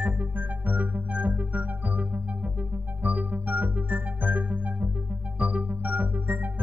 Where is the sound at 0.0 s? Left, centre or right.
Right.